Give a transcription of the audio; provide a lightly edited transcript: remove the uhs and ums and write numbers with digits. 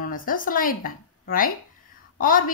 Known as a slide bank, right? Or we